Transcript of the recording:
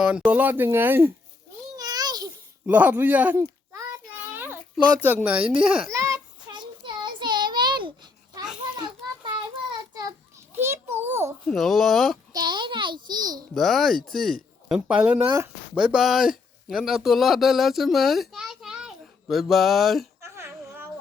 อนตัวรอดยังไง นี่ไง รอดหรือยัง รอดแล้ว รอดจากไหนเนี่ย รอดฉันเจอเซเว่นแล้วพวกเราก็ไปพวกเราเจอพี่ปู เหรอ เจ๊หน่อยสิ ได้สิงั้นไปแล้วนะ bye bye งั้นเอาตัวรอดได้แล้วใช่ไหม ใช่ใช่ bye bye อาหารของเรา